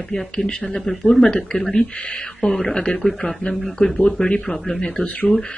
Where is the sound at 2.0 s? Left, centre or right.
Left.